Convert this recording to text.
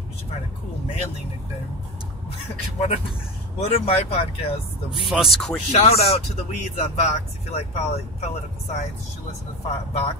We should find a cool manly nickname. One of my podcasts, The Weeds. Fuss Quickies. Shout out to The Weeds on Vox. If you like political science, you should listen to Vox.